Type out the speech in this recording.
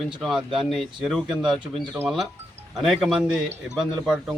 దాన్ని చెరువు కింద చూపించడం వల్ల అనేక మంది ఇబ్బందులు పడటం.